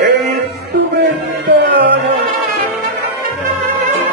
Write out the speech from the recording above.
En su ventana.